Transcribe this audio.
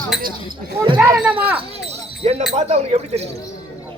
உன் பேர் என்னம்மா? என்ன பார்த்தா உனக்கு எப்படி தெரியுது?